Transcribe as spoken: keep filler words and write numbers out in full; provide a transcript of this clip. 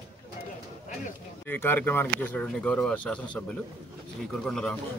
ఈ కార్యక్రమానికి చేసినటువంటి గౌరవ శాసనసభ్యులు శ్రీ కురుగొండ్ల రామకృష్ణ.